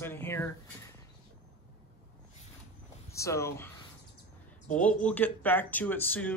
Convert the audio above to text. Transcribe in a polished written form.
In here. So we'll get back to it soon.